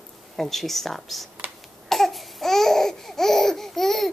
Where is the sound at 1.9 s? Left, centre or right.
Centre.